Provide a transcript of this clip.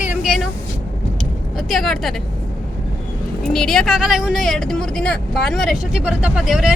ನಮ್ಗೇನು ಅತ್ತಿಯಾಗಾಡ್ತಾನೆ. ಇನ್ನು ಹಿಡಿಯೋಕ್ಕಾಗಲ್ಲ ಇವನು 2-3 ದಿನ. ಭಾನುವಾರ ಎಷ್ಟೊತ್ತಿಗೆ ಬರುತ್ತಪ್ಪ ದೇವ್ರೇ.